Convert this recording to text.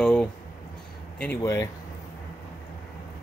Anyway.